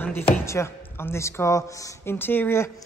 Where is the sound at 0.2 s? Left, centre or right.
Centre.